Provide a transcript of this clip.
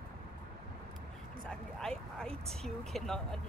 Exactly. I too cannot understand.